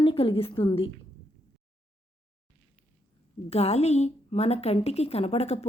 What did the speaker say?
కలిగిస్తుంది. గాలి మన కంటికి కనపడకపో.